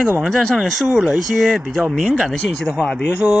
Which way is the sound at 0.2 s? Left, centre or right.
Centre.